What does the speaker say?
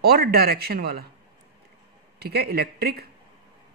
और डायरेक्शन वाला, ठीक है, इलेक्ट्रिक।